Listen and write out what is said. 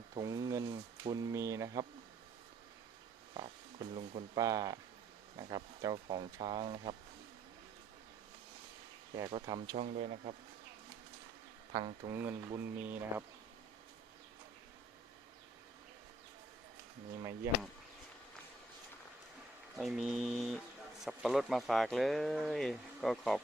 ถุงเงินบุญมีนะครับ ฝากคุณลุงคุณป้า นะครับ เจ้าของช้างนะครับ แกก็ทำช่องด้วยนะครับ ทางถุงเงินบุญมีนะครับ มีมาเยี่ยม ไม่มีสับปะรดมาฝากเลย ก็ขอบ